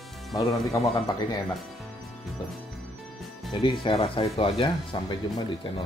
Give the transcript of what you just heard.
Baru nanti kamu akan pakainya enak gitu. Jadi saya rasa itu aja. Sampai jumpa di channel.